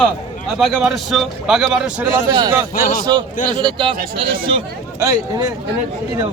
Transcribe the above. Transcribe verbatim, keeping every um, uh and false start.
বাঘা বারোশো, বাঘা বারোশো, তেরোশো, তেরোশো টাকা, তেরোশো। এই এনে এনে।